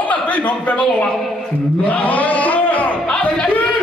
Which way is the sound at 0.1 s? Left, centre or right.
Left.